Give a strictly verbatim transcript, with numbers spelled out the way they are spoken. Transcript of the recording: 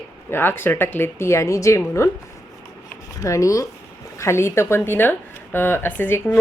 अक्षर टाकले टी आणि जे म्हणून. आणि खाली इथं पण तिनं असेच एक.